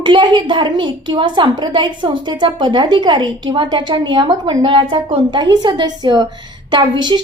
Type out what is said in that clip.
कुठल्याही धार्मिक किंवा सांप्रदायिक संस्थेचा पदाधिकारी किंवा त्याच्या नियामक मंडळाचा कोणताही सदस्य त्या विशिष्ट.